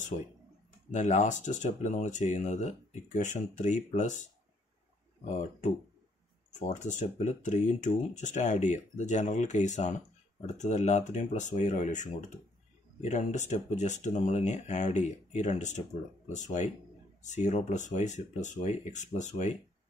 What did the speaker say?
Y. Then last സ്റ്റെപ്പിൽ നമ്മൾ ചെയ്യുന്നത് equation 3 plus 2. Fourth സ്റ്റെപ്പിൽ ത്രീയും ടൂവും ജസ്റ്റ് ആഡ് ചെയ്യുക. ഇത് ജനറൽ കേസാണ്. അടുത്തത് എല്ലാത്തിനെയും plus Y revolution കൊടുത്തു. ഈ രണ്ട് സ്റ്റെപ്പ് ജസ്റ്റ് നമ്മളിനി ആഡ് ചെയ്യുക. ഈ രണ്ട് സ്റ്റെപ്പുകൾ plus y, zero plus y, plus y, x plus y.